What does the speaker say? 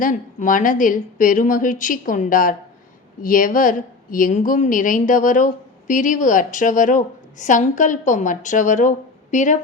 மனதில் பெருமகிழ்ச்சி கொண்டார். எவர் எங்கும் நிறைந்தவரோ, பிரிவு அற்றவரோ, சங்கல்பமற்றவரோ, பிற.